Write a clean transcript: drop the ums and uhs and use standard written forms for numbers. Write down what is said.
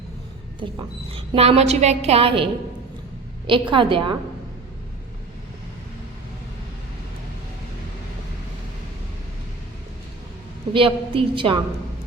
तर पहा, नामाची व्याख्या आहे एखाद्या व्यक्तीच्या.